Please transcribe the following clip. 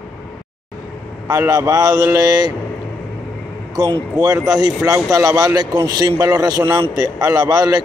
Alabadle con cuerdas y flauta, alabadle con címbalos resonantes, alabadle.